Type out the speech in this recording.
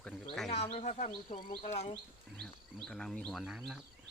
กันใกล้ สวยงามเลยครับท่านผู้ชมมันกำลัง ๆนะครับมันกำลังมีหัวน้ำนะครับ